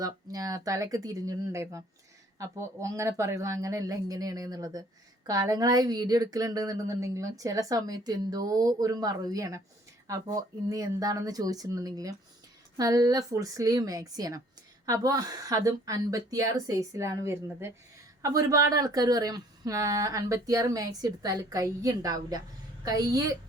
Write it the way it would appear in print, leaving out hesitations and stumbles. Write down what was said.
തലക്ക് തിരിഞ്ഞിട്ടുണ്ടായിരുന്നു. അപ്പോൾ അങ്ങനെ പറയുന്നത് അങ്ങനെയല്ല ഇങ്ങനെയാണ് എന്നുള്ളത്. കാലങ്ങളായി വീഡിയോ എടുക്കലുണ്ടെന്നുണ്ടെന്നുണ്ടെങ്കിലും ചില സമയത്ത് എന്തോ ഒരു മറവിയാണ്. അപ്പോൾ ഇന്ന് എന്താണെന്ന് ചോദിച്ചിട്ടുണ്ടെങ്കിൽ നല്ല ഫുൾ സ്ലീവ് മാക്സിയാണ്. അപ്പോൾ അതും 56 സൈസിലാണ് വരുന്നത്. അപ്പോൾ ഒരുപാട് ആൾക്കാർ പറയും 56 മാക്സി എടുത്താൽ കൈ ഉണ്ടാവില്ല, കൈ.